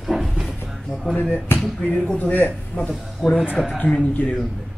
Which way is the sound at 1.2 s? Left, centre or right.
Left.